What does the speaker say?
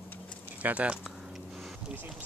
You got that?